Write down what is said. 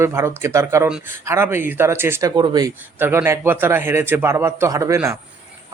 ভারতকে। তার কারণ হারাবেই, তারা চেষ্টা করবেই। তার কারণ একবার তারা হেরেছে, বারবার তো হারবে না।